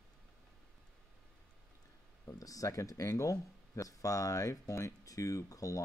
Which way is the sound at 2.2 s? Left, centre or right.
Left.